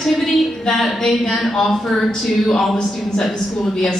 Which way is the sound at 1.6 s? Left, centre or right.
Centre.